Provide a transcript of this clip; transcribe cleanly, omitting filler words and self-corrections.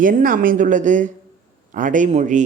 என்ன அமைந்துள்ளது? அடைமொழி.